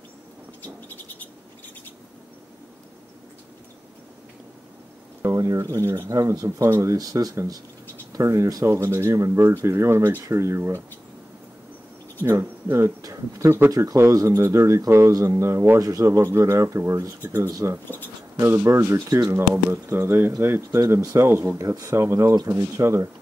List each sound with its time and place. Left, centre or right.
5.2 s speech: right
8.1 s speech: right
8.7 s speech: right
12.2 s speech: right
18.4 s speech: right
19.3 s speech: right
20.8 s speech: right
22.3 s speech: right